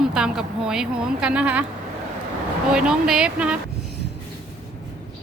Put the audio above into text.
ตำกับหอยหอมกันนะคะ โดยน้องเดฟนะคะ